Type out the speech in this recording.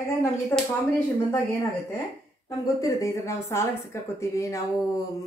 ಯಾಕಂದರೆ ನಮ್ಗೆ ಈ ಥರ ಕಾಂಬಿನೇಷನ್ ಬಂದಾಗ ಏನಾಗುತ್ತೆ ನಮ್ಗೆ ಗೊತ್ತಿರುತ್ತೆ, ಈ ಥರ ನಾವು ಸಾಲಕ್ಕೆ ಸಿಕ್ಕಾಕೋತೀವಿ, ನಾವು.